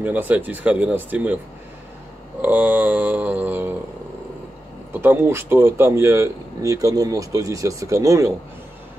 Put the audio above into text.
Меня на сайте SH12MF. Потому что там я не экономил, что здесь я сэкономил.